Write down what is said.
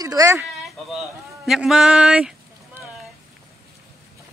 Tu e. Nyak mai.